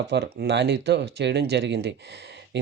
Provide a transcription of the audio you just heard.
నానితో చేయడం జరిగింది.